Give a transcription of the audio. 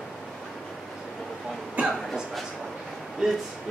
So the point is It's